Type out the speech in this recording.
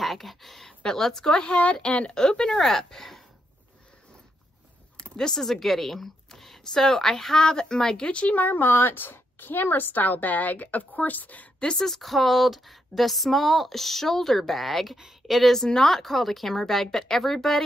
But let's go ahead and open her up. This is a goodie. So I have my Gucci Marmont camera style bag. Of course, this is called the small shoulder bag. It is not called a camera bag, but everybody